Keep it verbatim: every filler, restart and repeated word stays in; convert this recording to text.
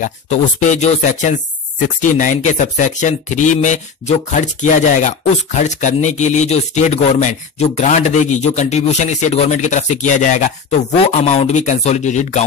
तो उस पे जो सेक्शन उनसठ के सबसेक्शन थ्री में जो खर्च किया जाएगा, उस खर्च करने के लिए जो स्टेट गवर्नमेंट जो ग्रांट देगी, जो contribution state government की तरफ से किया जाएगा, तो वो अमाउंट भी कंसोलिडेटेड।